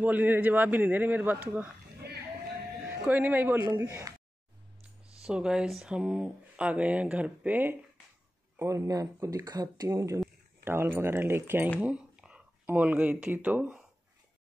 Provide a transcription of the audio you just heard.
बोल नहीं रहे, जवाब भी नहीं दे रहे मेरी बातों का। कोई नहीं, मैं ही बोल लूँगी। सो गाइस, हम आ गए हैं घर पे और मैं आपको दिखाती हूँ जो टॉवल वगैरह लेके आई हूँ, मॉल गई थी तो।